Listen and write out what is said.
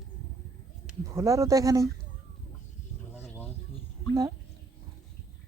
ভোলারও দেখা নেই। না।